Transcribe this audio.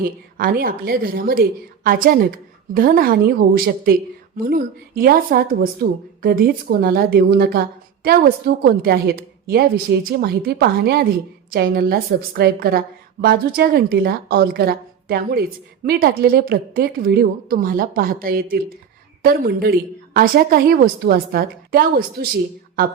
आणि आपल्या घरामध्ये अचानक धनहानी होऊ शकते. म्हणून या 7 वस्तू कधीच कोणाला देऊ नका. त्या वस्तू कोणत्या आहेत याविषयीची माहिती पाहण्याआधी चॅनलला सबस्क्राईब करा, बाजूच्या घंटीला ऑल करा, त्यामुळेच मी टाकलेले प्रत्येक व्हिडिओ तुम्हाला पाहता येतील. तर मंडळी, अशा काही वस्तू असतात, त्या वस्तूशी.